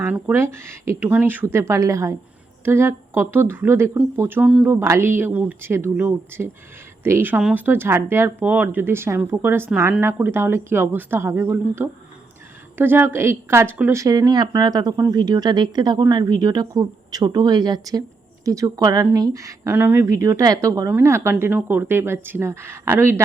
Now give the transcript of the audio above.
স্নান করে একটুখানি শুতে পারলে হয়। তো যাক, কত ধুলো দেখুন, প্রচণ্ড বালি উঠছে, ধুলো উঠছে। তো এই সমস্ত ঝাড় দেওয়ার পর যদি শ্যাম্পু করে স্নান না করি তাহলে কী অবস্থা হবে বলুন তো? তো যাক, এই কাজগুলো সেরে নিয়ে আপনারা ততক্ষণ ভিডিওটা দেখতে থাকুন। আর ভিডিওটা খুব ছোট হয়ে যাচ্ছে, কিছু করার নেই, কারণ আমি ভিডিওটা এত গরমে না কন্টিনিউ করতেই পারছি না। আর ওই।